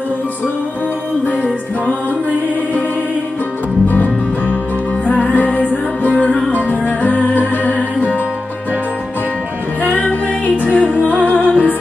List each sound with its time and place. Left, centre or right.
3.9 s music: left
9.8 s music: left